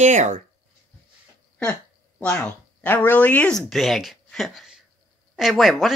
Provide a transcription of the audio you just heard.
Air. Huh, wow, that really is big. Hey, wait, what